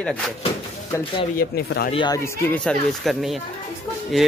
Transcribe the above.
लग गए। चलते हैं अभी अपनी फरारी, आज इसकी भी सर्विस करनी है। ये।